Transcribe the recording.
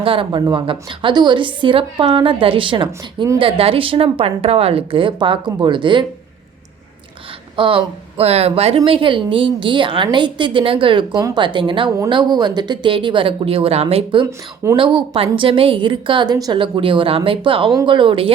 அலங்காரம் பண்ணுவாங்க. அது ஒரு சிறப்பான தரிசனம். இந்த தரிசனம் பண்ணுறவாளுக்கு பார்க்கும் பொழுது வறுமைகள் நீங்கி அனைத்து தினங்களுக்கும் பார்த்திங்கன்னா உணவு வந்துட்டு தேடி வரக்கூடிய ஒரு அமைப்பு, உணவு பஞ்சமே இருக்காதுன்னு சொல்லக்கூடிய ஒரு அமைப்பு. அவங்களுடைய.